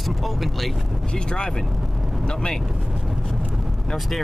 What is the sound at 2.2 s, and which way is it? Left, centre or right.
Speech, left.